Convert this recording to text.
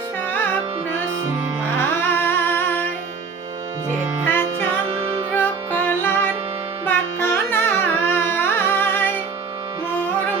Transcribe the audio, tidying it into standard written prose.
স্বপ্ন সীমায়, যেথা চন্দ্র কলার বাঁকানায় মোর।